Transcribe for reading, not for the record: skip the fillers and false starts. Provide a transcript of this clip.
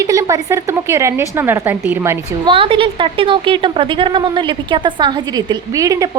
വീട്ടിലും പരിസരത്തുമൊക്കെ ഒരു അന്വേഷണം നടത്താൻ തീരുമാനിച്ചു. വാതിലിൽ തട്ടി നോക്കിയിട്ടും പ്രതികരണമൊന്നും ലഭിക്കാത്ത സാഹചര്യത്തിൽ വീടിന്റെ